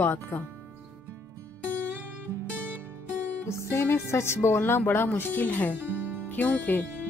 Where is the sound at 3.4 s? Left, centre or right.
Left.